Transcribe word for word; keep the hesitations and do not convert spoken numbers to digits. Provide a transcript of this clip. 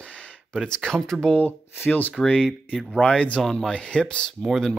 But it's comfortable, feels great. It rides on my hips more than